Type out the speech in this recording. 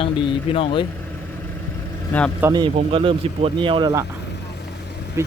ยังดีพี่น้องเอ้ย นะครับ ตอนนี้ผมก็เริ่มสิปวดเยี่ยวแล้วล่ะ